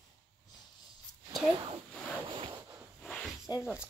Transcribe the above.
Okay. So let's